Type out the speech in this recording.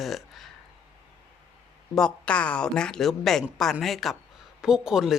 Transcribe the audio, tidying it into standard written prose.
บอกกล่าวนะหรือแบ่งปันให้กับผู้คนหรือ